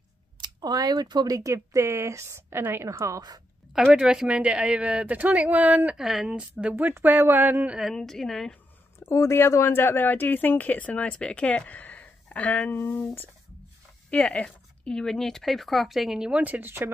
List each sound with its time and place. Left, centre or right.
0.4 s speech: right
1.3 s a woman's voice: right
2.9 s a woman's voice: right
3.9 s speech: centre
5.9 s speech: centre
6.8 s speech: right
7.9 s a woman's voice: centre
9.0 s speech: left
12.7 s speech: left
14.1 s a woman's voice: centre
16.3 s speech: right